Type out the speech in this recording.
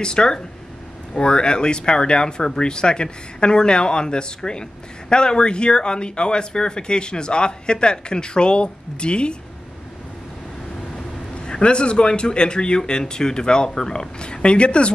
Restart, or at least power down for a brief second, and we're now on this screen. Now that we're here on the OS verification is off, hit that Control D, and this is going to enter you into developer mode. Now you get this